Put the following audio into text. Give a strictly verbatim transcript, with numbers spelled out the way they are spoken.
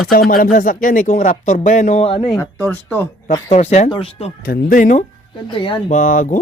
Kasi ako maalam sa sasakyan eh, kung Raptor ba yan o ano eh. Raptors to. Raptors yan? Raptors to. Ganda eh, no? Ganda yan. Bago.